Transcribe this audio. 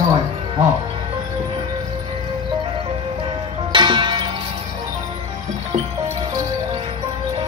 吼。